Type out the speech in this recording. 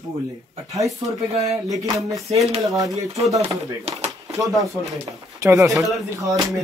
भूल लें, 2800 रुपए का है, लेकिन हमने सेल में लगा दिया 1400 रुपए का, 1400 रुपए का। 1400। कलर दिखा दे।